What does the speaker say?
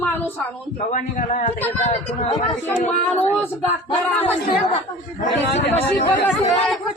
माणूस आणून ते माणूस डॉक्टर आणून कशी प्रगती आहे?